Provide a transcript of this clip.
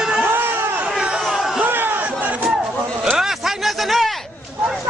سای نزنه.